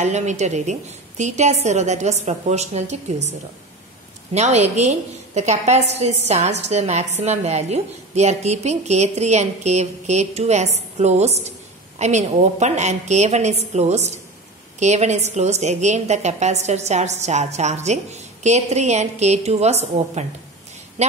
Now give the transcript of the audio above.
Galvanometer reading, theta 0, that was proportional to Q0. Now again the capacitor is charged to the maximum value. We are keeping K3 and K2 as closed, I mean open, and K1 is closed. K1 is closed. Again the capacitor charging. K3 and K2 was opened. Now